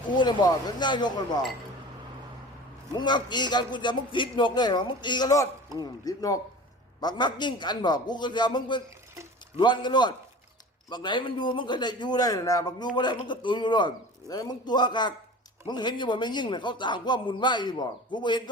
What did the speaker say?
กูน่ะบอกเป็นนายกเลยบอก มึงมักตีกันกูจะมึง10 ยกเลยว่ามึงตีกันรถ10 ยก บักมักยิงกันบอกกูก็จะมึงไป ดวลกันรถ บักไหนมันอยู่มันก็ได้อยู่ได้นะบักอยู่บ่ได้มันก็ตุยอยู่รถไอ้มึงตัวกักมึงเห็นอยู่บ่แม่งยิงเนี่ยเขาสร้างความวุ่นวายอยู่บ่กูบ่เห็น